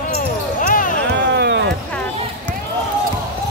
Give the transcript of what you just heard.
Oh.